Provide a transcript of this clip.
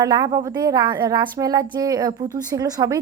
লাহাবাবুদের রাসমেলার যে পুতুল সেগুলো সবই।